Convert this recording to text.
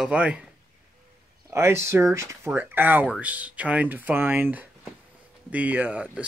I searched for hours trying to find the